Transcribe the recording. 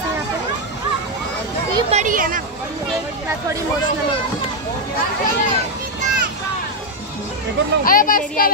ये बड़ी है ना, मैं थोड़ी इमोशनल हो रही हूँ। अरे बस।